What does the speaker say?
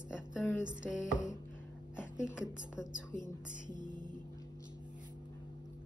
A Thursday. I think it's the 20.